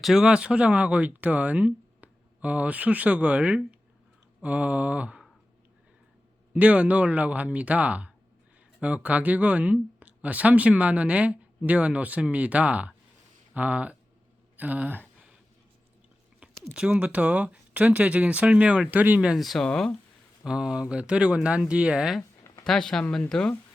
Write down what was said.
제가 소장하고 있던 수석을 내어 놓으려고 합니다. 가격은 30만원에 내어 놓습니다. 지금부터 전체적인 설명을 드리면서 드리고 난 뒤에 다시 한 번 더.